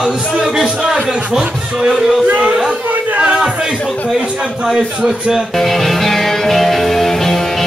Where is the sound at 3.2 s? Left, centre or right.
Centre.